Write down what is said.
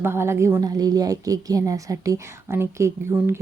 भावाला घेऊन आलेली आहे केक घेण्यासाठी आणि केक घेऊन.